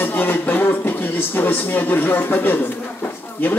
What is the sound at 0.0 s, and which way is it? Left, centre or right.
Speech, left.